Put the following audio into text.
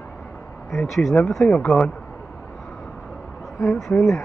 Benches and everything have gone. Right through there.